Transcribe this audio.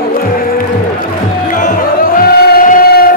(no speech)